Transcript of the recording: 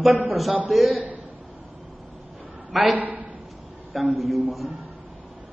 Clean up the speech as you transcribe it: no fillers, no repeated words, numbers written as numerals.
ប៉ិនប្រសប់ទេបែកតាំងពីយូរមក។